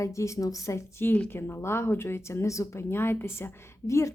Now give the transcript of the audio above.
Дійсно, все тільки налагоджується, не зупиняйтеся, вірте.